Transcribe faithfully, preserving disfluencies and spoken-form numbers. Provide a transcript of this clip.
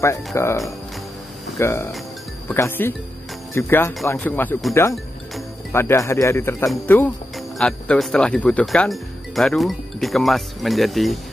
Ke ke Bekasi juga langsung masuk gudang pada hari-hari tertentu atau setelah dibutuhkan baru dikemas menjadi.